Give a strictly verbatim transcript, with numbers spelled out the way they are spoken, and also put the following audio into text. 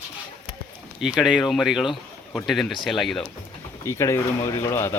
ಈ ಕಡೆ ಇರೋ ಮರಿಗಳು ಕೊಟ್ಟಿದ್ದೀನಿ ರೀ, ಸೇಲ್ ಆಗಿದಾವೆ. ಈ ಕಡೆ ಇರೋ ಮರಿಗಳು ಅದಾವೆ.